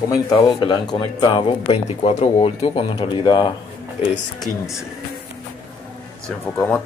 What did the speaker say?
Comentado que le han conectado 24 voltios cuando en realidad es 15. Si enfocamos.